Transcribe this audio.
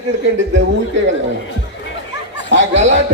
ಹಿಡ್ಕೊಂಡಿದ್ದೆ ಹೂವಿಕೆಗಳ ಆ ಗಲಾಟೆ.